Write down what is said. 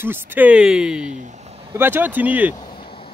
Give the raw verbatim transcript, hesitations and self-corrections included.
To stay. Mebakyɛ wote ne yie.